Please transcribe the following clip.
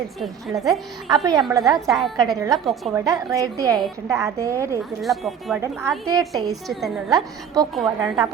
ഇട്ടിട്ടുള്ളത്. അപ്പോൾ നമ്മളിതാ ചായക്കടയിലുള്ള പൊക്കുവട റെഡി ആയിട്ടുണ്ട്. അതേ രീതിയിലുള്ള പൊക്കുവടയും അതേ ടേസ്റ്റിൽ തന്നെയുള്ള പൊക്കുവട കേട്ടോ.